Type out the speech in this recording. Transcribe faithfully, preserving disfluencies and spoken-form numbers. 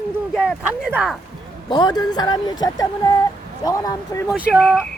천국에 갑니다. 모든 사람이 죄 때문에 영원한 불못이요.